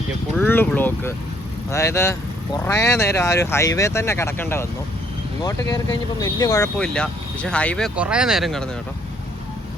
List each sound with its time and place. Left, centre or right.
0.3 s speech: centre